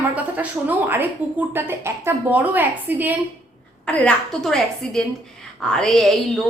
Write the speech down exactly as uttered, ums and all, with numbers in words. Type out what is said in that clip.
আমার কথাটা শোনো। আরে পুকুরটাতে একটা বড় অ্যাক্সিডেন্ট। আরে রাখ তো তোর অ্যাক্সিডেন্ট। আরে এই লোক।